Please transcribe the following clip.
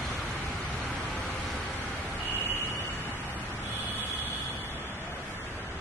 (no speech)